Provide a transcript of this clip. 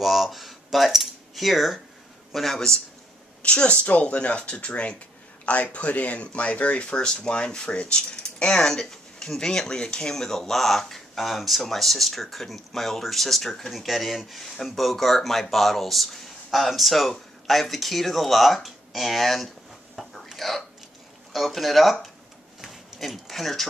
Wall. But here, when I was just old enough to drink, I put in my very first wine fridge. And conveniently, it came with a lock, so my older sister couldn't get in and bogart my bottles. So I have the key to the lock, and here we go. Open it up, impenetrable.